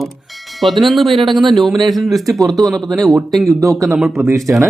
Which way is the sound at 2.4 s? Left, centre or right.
Right.